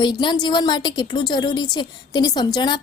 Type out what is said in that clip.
વિજ્ઞાન જીવન માટે કેટલું જરૂરી છે તેની સમજણ.